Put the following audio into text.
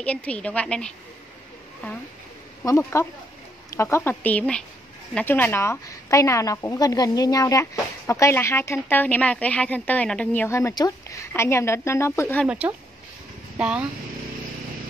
Yên Thủy đúng không ạ? Đây này. Đó. Mỗi một cốc có cốc là tím này. Nói chung là nó cây nào nó cũng gần gần như nhau đấy ạ. Có cây là hai thân tơ, nếu mà cây hai thân tơ thì nó được nhiều hơn một chút. À nhầm, nó bự hơn một chút. Đó.